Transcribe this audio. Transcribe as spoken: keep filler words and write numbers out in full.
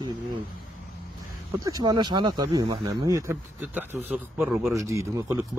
قلت لك ما عندناش علاقة بهم إحنا، ما هي تحب تحت في قبر وبر جديد، هم يقول لك.